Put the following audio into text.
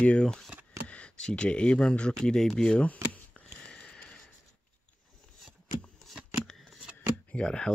CJ Abrams rookie debut. You got a hell